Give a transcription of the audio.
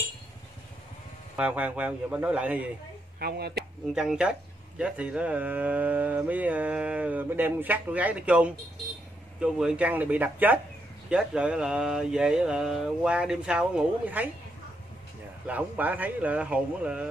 Khoan khoan khoan, giờ bên nói lại hay gì? Không. Con Trăng chết, chết thì nó mới đem xác cô gái nó chôn, chôn rồi Trăng thì bị đập chết, chết rồi là về là qua đêm sau ngủ mới thấy. Là ông bà thấy là hồn là.